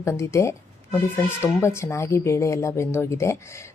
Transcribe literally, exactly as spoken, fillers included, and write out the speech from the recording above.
ಬಂದಿದೆ. ನೋಡಿ ಫ್ರೆಂಡ್ಸ್, ತುಂಬ ಚೆನ್ನಾಗಿ ಬೇಳೆ ಎಲ್ಲ ಬೆಂದೋಗಿದೆ.